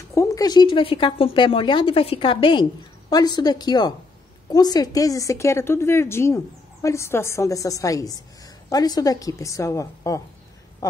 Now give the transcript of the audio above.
Como que a gente vai ficar com o pé molhado e vai ficar bem? Olha isso daqui, ó. Com certeza isso aqui era tudo verdinho. Olha a situação dessas raízes. Olha isso daqui, pessoal, ó, ó. Ó.